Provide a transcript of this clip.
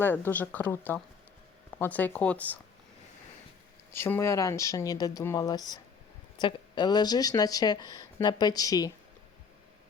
Дуже круто. Оцей коц. Чому я раніше не додумалась? Це лежиш, наче на печі.